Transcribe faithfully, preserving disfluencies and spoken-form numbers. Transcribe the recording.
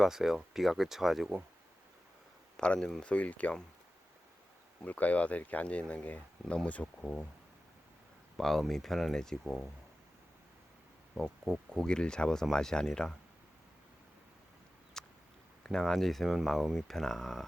왔어요. 비가 그쳐가지고 바람 좀 쏘일 겸 물가에 와서 이렇게 앉아있는 게 너무 좋고 마음이 편안해지고, 뭐 꼭 고기를 잡아서 맛이 아니라 그냥 앉아있으면 마음이 편안.